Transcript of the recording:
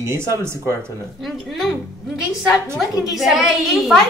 Ninguém sabe desse quarto, né? Não, ninguém sabe. Não é que ninguém sabe, é que ninguém vai.